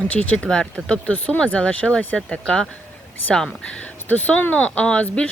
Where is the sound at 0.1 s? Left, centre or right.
Left.